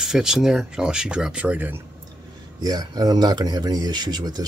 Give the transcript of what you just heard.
Fits in there. Oh, she drops right in. Yeah, and I'm not going to have any issues with this.